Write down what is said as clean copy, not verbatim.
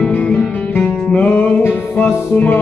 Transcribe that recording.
Não faço mal.